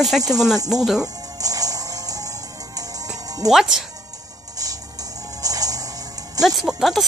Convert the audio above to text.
Effective on that boulder. What? That does.